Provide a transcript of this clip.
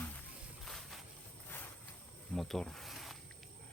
Motor.